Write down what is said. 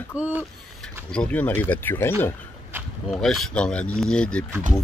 Aujourd'hui, on arrive à Turenne. On reste dans la lignée des plus beaux